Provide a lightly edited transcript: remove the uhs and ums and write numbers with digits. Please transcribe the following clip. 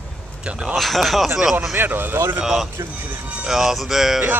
Kan det vara någon mer då eller? Vad har du för bakgrund till det? Ja, alltså det.